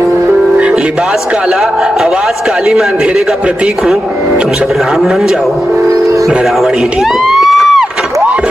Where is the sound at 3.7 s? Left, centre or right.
Centre.